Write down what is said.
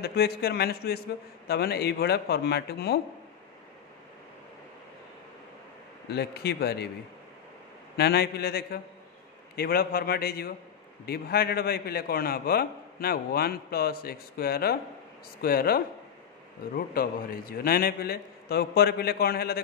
Two x square minus two x, ତାମାନେ ଏଇଭଳିଆ format ମୁଁ ଲେଖିପାରିବି ନା ନାଇଁ ପିଲେ? ଦେଖ, ଏଇଭଳିଆ ଫର୍ମାଟ୍ ହେଇଯିବ। ଡିଭାଇଡ଼େଡ଼ ବାଇ ପିଲେ କ'ଣ ହେବ ନା one plus x square square root over ହେଇଯିବ, ନାଇଁ ନାଇଁ ପିଲେ? ତ ଉପରେ ପିଲେ କ'ଣ ହେଲା?